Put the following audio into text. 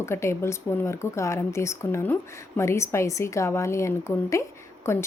1 table spoon వరకు కారం తీసుకున్నాను. మరీ స్పైసీ కావాలి అనుకుంటే కొంచెం.